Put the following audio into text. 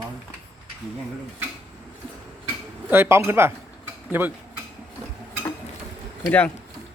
เอ้ยปั๊มขึ้นป่ะ อย่าเพิ่ง ขึ้นยัง